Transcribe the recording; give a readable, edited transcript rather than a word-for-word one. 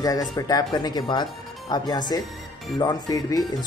जाएगा। इस पर टैप करने के बाद आप यहाँ से लॉन फीड भी।